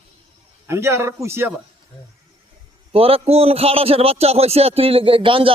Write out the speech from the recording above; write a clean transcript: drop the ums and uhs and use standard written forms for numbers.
আমি কি আর কইছি আবার? তোরা কোন খাড়াসের বাচ্চা কইছে তুই গাঞ্জা?